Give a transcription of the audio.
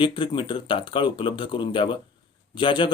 Electric meter तात्काळ उपलब्ध करून द्यावं. ज्या ज्या.